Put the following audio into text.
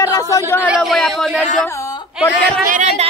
Razón yo se lo voy a poner yo? ¿Por qué razón?